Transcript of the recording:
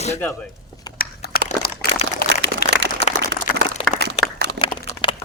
Jagabhai.